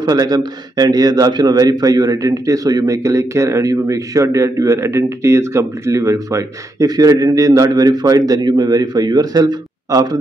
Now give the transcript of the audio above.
Icon, and here the option of verify your identity. So you may click here and you may make sure that your identity is completely verified. If your identity is not verified, then you may verify yourself. After